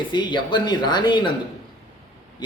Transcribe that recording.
ఎవరిని రానినందుకు.